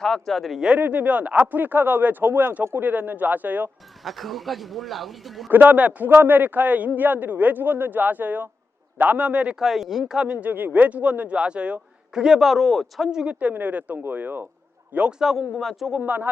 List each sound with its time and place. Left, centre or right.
0.0 s speech: centre
0.8 s a man's voice: right
4.0 s speech: centre
5.5 s a man's voice: right
6.1 s a man's voice: right; by 9.6 s centre
9.6 s speech: centre
10.4 s a man's voice: right
12.2 s speech: centre
13.1 s speech: centre
13.4 s a man's voice: right
15.2 s speech: centre
16.0 s a man's voice: right